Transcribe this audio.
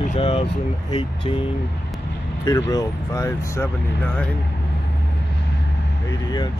2018 Peterbilt 579, 80-inch.